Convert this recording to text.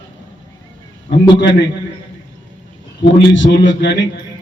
అందుకని పోలీసు వాళ్ళకి కానీ.